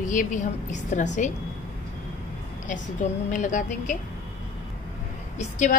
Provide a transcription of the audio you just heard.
ये भी हम इस तरह से ऐसे दोनों में लगा देंगे। इसके बाद।